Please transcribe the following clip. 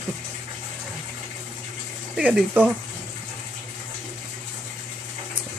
Teka dito.